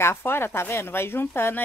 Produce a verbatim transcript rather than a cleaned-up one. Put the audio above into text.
Fora, tá vendo? Vai juntando.